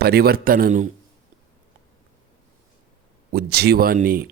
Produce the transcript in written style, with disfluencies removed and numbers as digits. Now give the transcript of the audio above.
పరివర్తనను, ఉజ్జీవాన్ని.